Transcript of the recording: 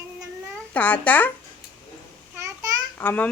తాత, అమ్మమ్మ.